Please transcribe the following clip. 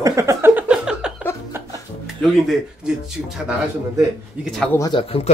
여기 근데 이제 지금 다 나가셨는데 이게 작업하자.